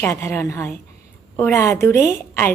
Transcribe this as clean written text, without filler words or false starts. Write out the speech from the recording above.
সাধারণ হয়। ওরা আদুরে আর।